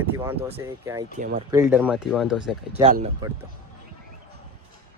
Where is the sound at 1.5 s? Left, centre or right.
Centre.